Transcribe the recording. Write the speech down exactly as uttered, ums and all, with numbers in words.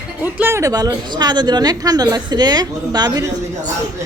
উতলা করে ভালো সাদা দিল, অনেক ঠান্ডা লাগছে রে বাবির।